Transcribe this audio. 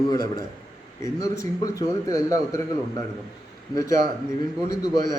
എവിടെ എന്നൊരു സിമ്പിൾ ചോദ്യത്തിൽ എല്ലാ ഉത്തരങ്ങളും ഉണ്ടായിരുന്നു. എന്ന് വെച്ചാൽ നിവിൻ പോളി ദുബായിൽ.